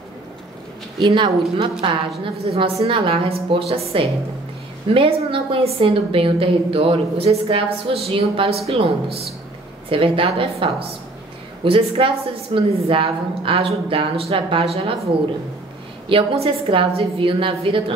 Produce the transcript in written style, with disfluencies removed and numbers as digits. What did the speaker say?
E na última página, vocês vão assinalar a resposta certa. Mesmo não conhecendo bem o território, os escravos fugiam para os quilombos. Se é verdade ou é falso? Os escravos se disponibilizavam a ajudar nos trabalhos da lavoura. E alguns escravos viviam na vida